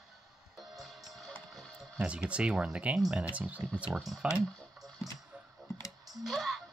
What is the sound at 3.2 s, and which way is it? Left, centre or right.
Speech, centre.